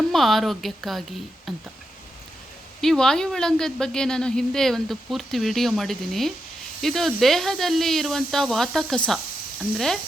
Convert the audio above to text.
ನಮ್ಮ ಆರೋಗ್ಯಕ್ಕಾಗಿ ಅಂತ. ಈ ವಾಯುವಿಳಂಗದ ಬಗ್ಗೆ ನಾನು ಹಿಂದೆ ಒಂದು ಪೂರ್ತಿ ವಿಡಿಯೋ ಮಾಡಿದ್ದೀನಿ. ಇದು ದೇಹದಲ್ಲಿ ಇರುವಂಥ ವಾತಕಸ, ಅಂದರೆ.